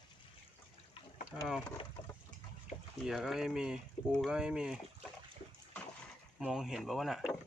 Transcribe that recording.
อ้าว เหยื่อก็ไม่มี ปูก็ไม่มี มองเห็นปะวะน่ะ